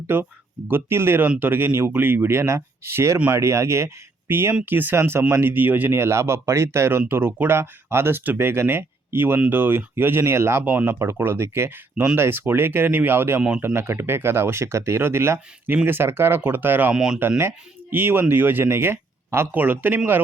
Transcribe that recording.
ಗೊತ್ತಿಲ್ಲದೆ ಇರೋವಂಥವ್ರಿಗೆ ನೀವುಗಳು ಈ ವಿಡಿಯೋನ ಶೇರ್ ಮಾಡಿ. ಹಾಗೆ PM Kisan Samman Nidhi ಯೋಜನೆಯ ಲಾಭ ಪಡೀತಾ ಇರುವಂಥವ್ರು ಕೂಡ ಆದಷ್ಟು ಬೇಗನೆ ಈ ಒಂದು ಯೋಜನೆಯ ಲಾಭವನ್ನು ಪಡ್ಕೊಳ್ಳೋದಕ್ಕೆ ನೋಂದಾಯಿಸ್ಕೊಳ್ಳಿ. ಏಕೆಂದರೆ ನೀವು ಯಾವುದೇ ಅಮೌಂಟನ್ನು ಕಟ್ಟಬೇಕಾದ ಅವಶ್ಯಕತೆ ಇರೋದಿಲ್ಲ. ನಿಮಗೆ ಸರ್ಕಾರ ಕೊಡ್ತಾ ಇರೋ ಅಮೌಂಟನ್ನೇ ಈ ಒಂದು ಯೋಜನೆಗೆ ಹಾಕ್ಕೊಳ್ಳುತ್ತೆ. ನಿಮ್ಗೆ.